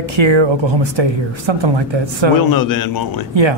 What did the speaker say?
Here, Oklahoma State here, something like that. So we'll know then, won't we? Yeah.